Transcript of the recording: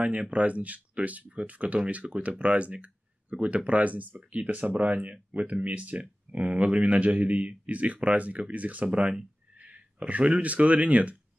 Праздническое, то есть в котором есть какой-то праздник, какое-то празднество, какие-то собрания в этом месте во времена джахилии, из их праздников, из их собраний. Хорошо, и люди сказали нет.